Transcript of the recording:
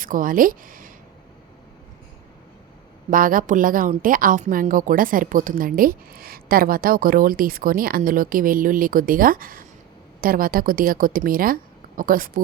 తీసుకోవాలి. బాగా పుల్లగా ఉంటే హాఫ్ మ్యాంగో కూడా సరిపోతుందండి. తర్వాత ఒక రోల్ తీసుకొని అందులోకి వెల్లుల్లి కొద్దిగా, తర్వాత కొద్దిగా కొత్తిమీర, ఒక స్పూన్.